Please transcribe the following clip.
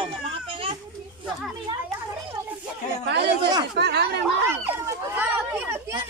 Párense, abre más.